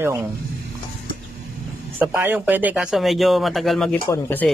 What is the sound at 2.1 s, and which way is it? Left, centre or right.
Speech, centre.